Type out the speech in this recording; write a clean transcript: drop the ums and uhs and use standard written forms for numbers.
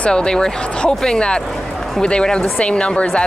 So they were hoping that they would have the same numbers as